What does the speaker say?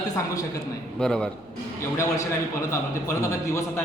ते सांगू शकत नाही. बरोबर. एवढ्या वर्षाने आम्ही परत आलो, ते परत आता दिवस आता.